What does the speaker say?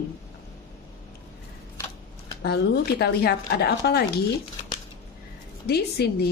Lalu kita lihat ada apa lagi. Di sini.